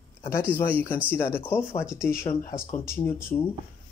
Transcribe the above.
And that is why you can see that the call for agitation has continued to